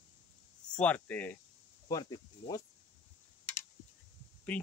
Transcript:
Foarte, foarte frumos.